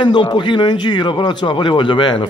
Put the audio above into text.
Un pochino in giro, però insomma poi li voglio bene.